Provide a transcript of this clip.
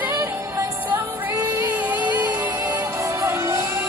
Setting myself free. I need.